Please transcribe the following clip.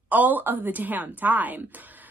all of the damn time.